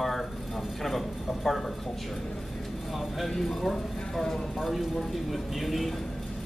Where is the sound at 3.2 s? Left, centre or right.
Centre.